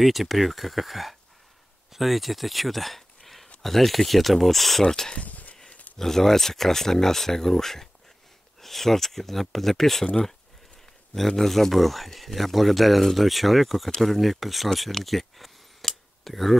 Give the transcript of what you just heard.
Видите, прививка какая. Смотрите, это чудо. А знаете, какие это будут сорт? Называется красномясые груши. Сорт написан, но, наверное, забыл. Я благодарен одному человеку, который мне прислал черенки. Груши.